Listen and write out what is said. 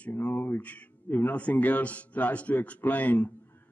Which, if nothing else, tries to explain.